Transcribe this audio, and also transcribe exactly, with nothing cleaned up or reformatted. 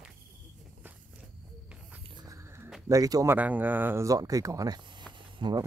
Đây cái chỗ mà đang dọn cây cỏ này.